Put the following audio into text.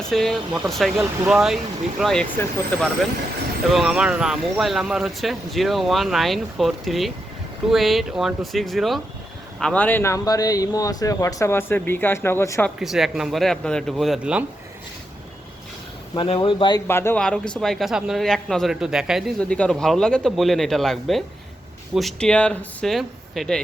কাছে মোটরসাইকেল ক্রয় বিক্রয় এক্সচেঞ্জ করতে পারবেন। এবং আমার মোবাইল নাম্বার হচ্ছে 01943281260। আমার এই নাম্বারে ইমো আছে, হোয়াটসঅ্যাপ আছে, বিকাশ, নগদ সব কিছু এক নম্বরে। আপনাদের একটু বোঝা দিলাম। মানে ওই বাইক বাদেও আরও কিছু বাইক আছে, আপনাদের এক নজর একটু দেখাই দিই, যদি কারো ভালো লাগে তো বলেন এটা লাগবে। কুষ্টিয়ার হচ্ছে এটা।